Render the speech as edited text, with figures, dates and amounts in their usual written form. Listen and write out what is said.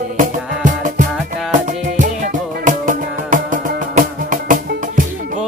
আর থাকা যে হলো না।